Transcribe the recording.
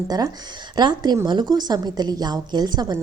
ನಂತರ ರಾತ್ರಿ ಮಲಗೋ ಸಮಯದಲ್ಲಿ ಯಾವ ಕೆಲಸವನ್ನು.